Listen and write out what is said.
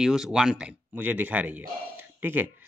Use one time मुझे दिखा रही है, ठीक है।